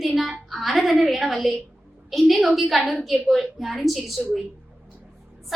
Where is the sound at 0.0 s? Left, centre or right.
Centre.